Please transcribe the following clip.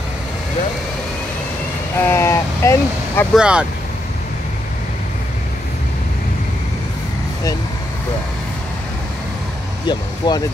Yeah. N abroad. N abroad. Yeah, man. Go on.